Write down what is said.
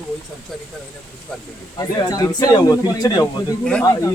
പോയി സംസാരിക്കാൻ അതിനെക്കുറിച്ച് താല്പര്യം. അത് തിരിച്ചടിയാവോ? തിരിച്ചടിയാവോ അത്?